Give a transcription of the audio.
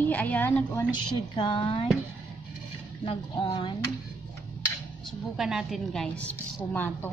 Ayan, nag-on na siya, guys. Nag-on. Subukan natin, guys. Pumatong.